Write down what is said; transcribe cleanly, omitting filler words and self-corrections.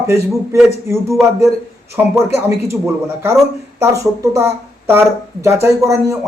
Facebook page, ইউটিউবারদের সম্পর্কে আমি কিছু বলবো না, কারণ তার সত্যতা, তার যাচাই করা নিয়ে।